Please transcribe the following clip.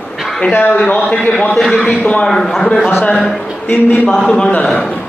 এটা ওই র থেকে মতে যেতেই তোমার ঠাকুরের ভাষায় 3 দিন 72 ঘন্টা লাগে।